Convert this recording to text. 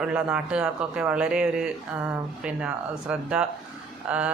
ഉള്ള നാട്ടുകാർക്കൊക്കെ വളരെ ഒരു പിന്നെ ശ്രദ്ധ.